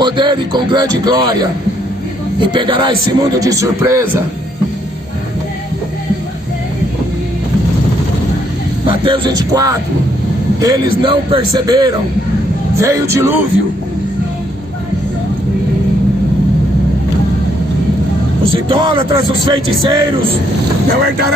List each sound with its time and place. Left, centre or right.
0.0 s speech: centre
2.4 s speech: centre
8.8 s speech: right
18.5 s speech: right